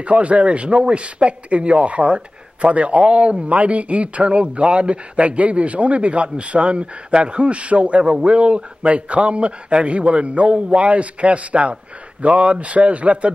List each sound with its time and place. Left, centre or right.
0.0 s a man's voice: right